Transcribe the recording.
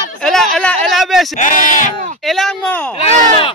Ela besi. Ela ŋmɔ.